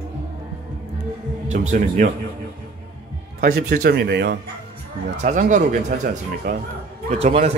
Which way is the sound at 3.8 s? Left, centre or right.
Right.